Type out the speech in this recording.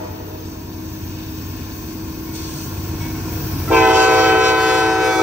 (no speech)